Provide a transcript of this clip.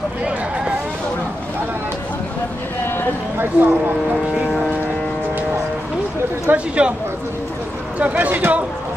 가시죠. 자, 가시죠.